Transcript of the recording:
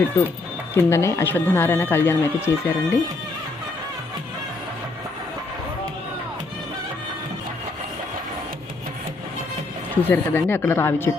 చెట్టు కిందనే అశ్వత్థనారాయణ కళ్యాణం అయితే చేశారండి. చూశారు కదండి, అక్కడ రావి చెట్టు.